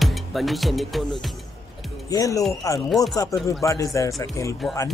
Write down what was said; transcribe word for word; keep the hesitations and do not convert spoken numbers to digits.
Pandisha mikono juu. Hello and what's up everybody, it's Kelvo and.